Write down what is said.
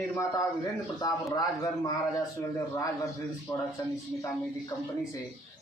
निर्माता वीरेंद्र प्रताप राजभर, महाराजा Suheldev Rajbhar film production, Smita music company से।